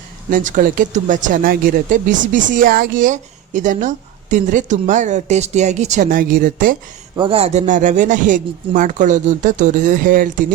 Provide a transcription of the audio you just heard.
ನಂಚ್ಕೊಳ್ಳೋಕ್ಕೆ ತುಂಬ ಚೆನ್ನಾಗಿರುತ್ತೆ. ಬಿಸಿ ಬಿಸಿಯಾಗಿಯೇ ಇದನ್ನು ತಿಂದರೆ ತುಂಬ ಟೇಸ್ಟಿಯಾಗಿ ಚೆನ್ನಾಗಿರುತ್ತೆ. ಇವಾಗ ಅದನ್ನು ರವೆನ ಹೇಗೆ ಮಾಡ್ಕೊಳ್ಳೋದು ಅಂತ ಹೇಳ್ತೀನಿ.